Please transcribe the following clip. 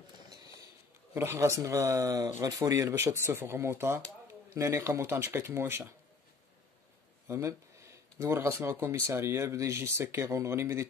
Ruḥeɣ ɣasen ɣer lfourrière bac ad ssufɣeɣ muṭar. Nnan-ayi qa muṭar-nnec qa itmuca. Tfehmem? Dewreɣ ɣasen ɣer comisaría, bda ijj issakka ɣer unneɣni, bda.